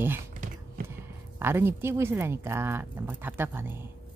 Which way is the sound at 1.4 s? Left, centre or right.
Centre.